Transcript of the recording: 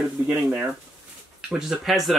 At the beginning there, which is a Pez that